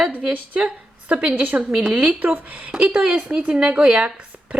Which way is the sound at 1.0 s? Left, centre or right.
Right.